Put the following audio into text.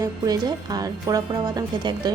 পুড়ে যায়, আর পোড়া পোড়া বাদাম খেতে একদমই।